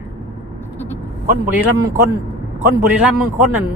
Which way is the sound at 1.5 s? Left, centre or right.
Centre.